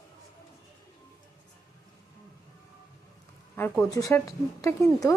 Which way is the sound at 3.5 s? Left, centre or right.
Centre.